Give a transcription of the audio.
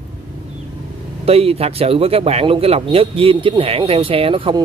Tuy thật sự với các bạn luôn, cái lọc nhớt zin chính hãng theo xe nó không.